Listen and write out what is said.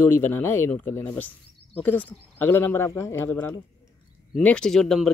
जोड़ी बनाना है, ये नोट कर लेना बस। ओके दोस्तों, अगला नंबर आपका यहाँ पे बना लो। नेक्स्ट जो नंबर।